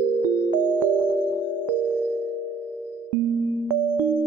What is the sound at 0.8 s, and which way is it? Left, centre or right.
Music, right.